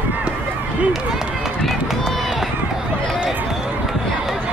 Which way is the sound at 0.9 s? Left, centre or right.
Centre.